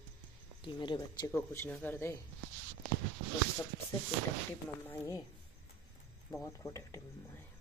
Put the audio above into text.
कि मेरे बच्चे को कुछ ना कर दे। तो सबसे प्रोटेक्टिव मम्मा ये, बहुत प्रोटेक्टिव मम्मा है।